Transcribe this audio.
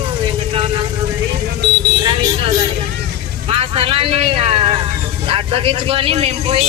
వెంకటరమణ చౌదరి, రవి చౌదరి మా స్థలాన్ని అడ్డగించుకొని మేము పోయి.